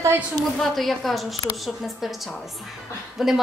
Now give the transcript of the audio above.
Питають, чому два, то я кажу, що щоб не сперечалися. Вони